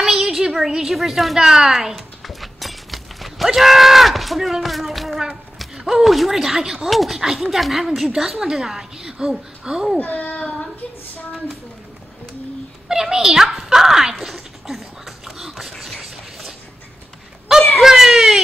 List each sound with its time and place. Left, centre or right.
0.0 s a sound: centre
5.8 s a woman's voice: centre
9.9 s a child's voice: left
12.8 s a woman's voice: centre
14.2 s beatboxing: centre
17.7 s a sound: centre